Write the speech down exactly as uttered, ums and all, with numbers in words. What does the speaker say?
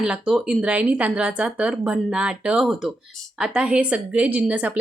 लागतो. इंद्रायणी तांदळाचा तर भन्नाट होतो. आता हे सगळे जिन्नस आपल्या.